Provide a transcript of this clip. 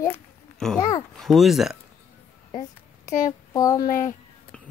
Yeah. Oh. Yeah. Who is that? It's the woman.